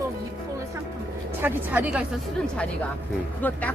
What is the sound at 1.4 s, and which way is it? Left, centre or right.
Speech, centre.